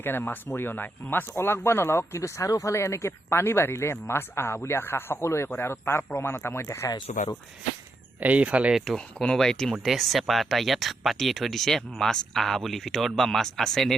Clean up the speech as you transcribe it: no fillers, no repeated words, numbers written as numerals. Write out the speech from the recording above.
সেইকাৰণে মাছমৰীয় নাই। মাছ ওলাওক বা নোলাওক, কিন্তু চাৰিওফালে এনেকৈ পানী বাঢ়িলে মাছ আহা বুলি আশা সকলোৱে কৰে আৰু তাৰ প্ৰমাণ এটা মই দেখাই আছোঁ বাৰু। এইফালে এইটো কোনোবাই ইতিমধ্যে চেপা এটা ইয়াত পাতিয়ে থৈ দিছে মাছ আহা বুলি। ভিতৰত বা মাছ আছে নে।